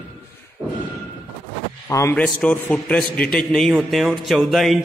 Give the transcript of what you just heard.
Armrest और footrest detach नहीं होते हैं और 14 इंच।